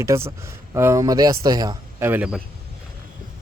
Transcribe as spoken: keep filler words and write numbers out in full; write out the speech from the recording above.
इथंच मध्ये असतं ह्या अवेलेबल.